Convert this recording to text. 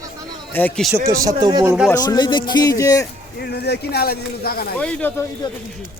কৃষকের সাথেও বলবো। আসলে দেখি যে।